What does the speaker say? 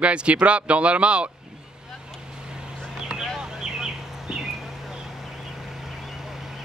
Guys, keep it up. Don't let them out.